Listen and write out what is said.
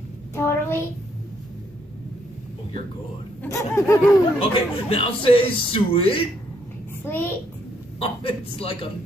Totally. Oh, you're good. Okay, now say sweet. Sweet. Oh, it's like a